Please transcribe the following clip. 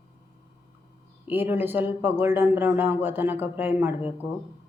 ಈರುಳ್ಳಿ ಸ್ವಲ್ಪ golden brown ಆಗುವ ತನಕ ಫ್ರೈ ಮಾಡಬೇಕು.